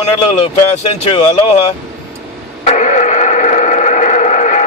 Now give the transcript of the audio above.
Honolulu, passing through. Aloha.